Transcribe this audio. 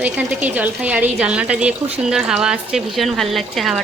তো এখান থেকেই জল খাই। আর এই জানলাটা দিয়ে খুব সুন্দর হাওয়া আসছে, ভীষণ ভালো লাগছে হাওয়া।